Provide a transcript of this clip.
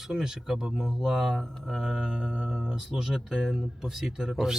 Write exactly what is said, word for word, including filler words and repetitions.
Суміш, яка би могла е, служити по всій території.